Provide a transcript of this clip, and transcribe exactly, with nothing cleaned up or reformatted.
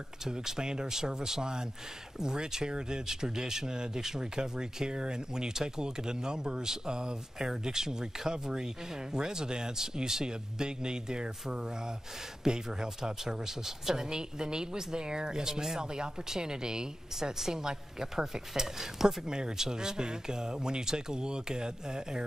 To expand our service line, rich heritage, tradition, and addiction recovery care. And when you take a look at the numbers of our addiction recovery mm-hmm. residents, you see a big need there for uh, behavioral health type services. So, so the need, the need was there, and then yes, ma'am. You saw the opportunity, so it seemed like a perfect fit. Perfect marriage, so to mm-hmm. speak. Uh, when you take a look at uh, our